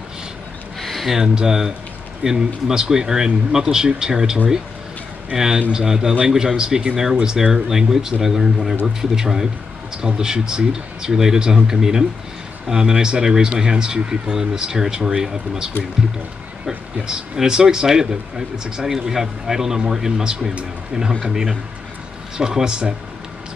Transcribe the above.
And in Musqueam, or in Muckleshoot territory. And the language I was speaking there was their language that I learned when I worked for the tribe. It's called Lushootseed. It's related to Hunkaminam. And I said I raised my hands to you people in this territory of the Musqueam people. Or, yes. And it's so excited that it's exciting that we have Idle No More in Musqueam now, in Hunkaminam. Swakwasset.